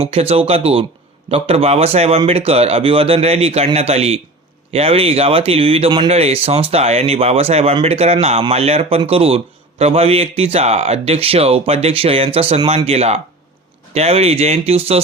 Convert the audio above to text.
मुख्य चौकातून डॉक्टर बाबासाहेब आंबेडकर अभिवादन रॅली काढण्यात आली. यावेळी गावातील विविध मंडळे, संस्था यांनी बाबासाहेब आंबेडकरांना माल्यार्पण करून प्रभावी व्यक्तीचा अध्यक्ष, उपाध्यक्ष यांचा सन्मान केला. त्यावेळी जयंती उत्सव.